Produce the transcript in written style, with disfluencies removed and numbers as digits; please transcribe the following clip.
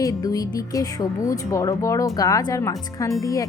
দুই দিকে সবুজ বড় বড় গাছ আর মাঝখান দিয়ে।